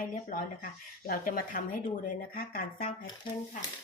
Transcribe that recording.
เรียบร้อยเลยค่ะ เราจะมาทำให้ดูเลยนะคะ การสร้าง pattern ค่ะ